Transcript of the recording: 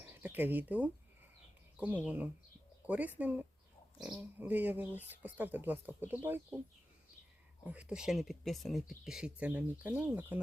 Таке відео. Кому воно корисним виявилось, поставте, будь ласка, вподобайку. Хто ще не підписаний, підпишіться на мій канал, на канал.